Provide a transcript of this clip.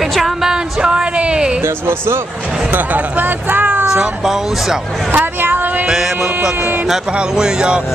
Trombone Shorty. That's what's up. That's what's up. Trombone Shorty. Happy Halloween. Bad motherfucker. Happy Halloween, y'all.